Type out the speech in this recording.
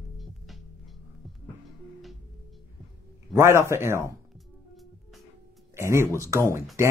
Right off of Elm. And it was going down.